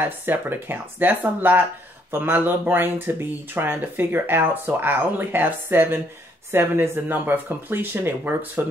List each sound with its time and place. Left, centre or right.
0.0 s speech: right